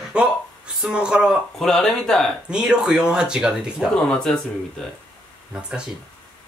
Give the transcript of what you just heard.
あ、襖からこれあれみたい。 2648が出てきた。僕の夏休みみたい。懐かしいな。